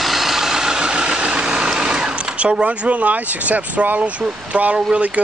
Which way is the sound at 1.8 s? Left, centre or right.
Right.